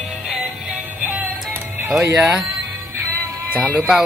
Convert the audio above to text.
Oh iya, jangan lupa.